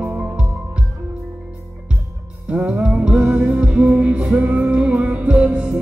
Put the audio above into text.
Alam raya pun semua.